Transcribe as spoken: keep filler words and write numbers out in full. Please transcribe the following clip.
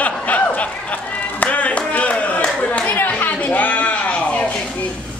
Very good. We don't have any. Wow.